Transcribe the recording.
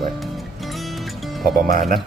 พอประมาณนะ